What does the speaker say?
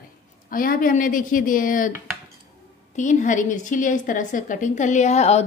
और यहाँ पे हमने देखिए 3 हरी मिर्ची लिया, इस तरह से कटिंग कर लिया है और।